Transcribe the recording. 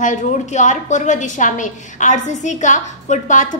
Road की ओर पूर्व दिशा में आरसीसी का फुटपाथ।